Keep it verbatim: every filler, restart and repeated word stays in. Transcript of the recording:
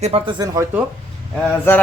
পারতেছেন হয়তো যারা।